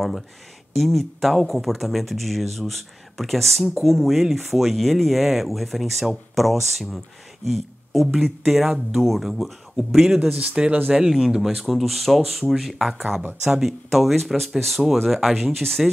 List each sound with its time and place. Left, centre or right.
0.7 s speech: centre
8.1 s speech: centre
10.3 s speech: right
10.9 s speech: centre
12.9 s speech: centre
15.3 s speech: centre